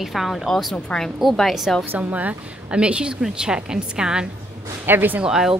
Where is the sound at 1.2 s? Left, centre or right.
Centre.